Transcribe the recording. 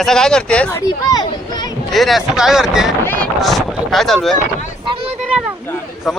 असं काय करतेस? हे नॅसू, काय करते? काय चालू आहे?